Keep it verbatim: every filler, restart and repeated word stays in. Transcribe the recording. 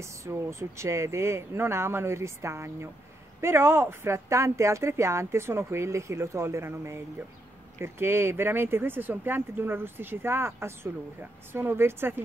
Succede, non amano il ristagno, però fra tante altre piante sono quelle che lo tollerano meglio, perché veramente queste sono piante di una rusticità assoluta, sono versatilissime.